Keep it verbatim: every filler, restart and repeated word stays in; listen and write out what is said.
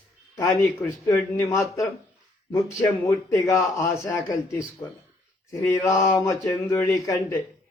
కానీ కృష్ణుడిని మాత్రం ముఖ్యమూర్తిగా ఆ శాఖలు తీసుకున్నారు. శ్రీరామచంద్రుడి కంటే.